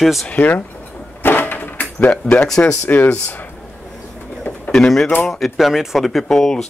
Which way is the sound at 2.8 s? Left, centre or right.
Left.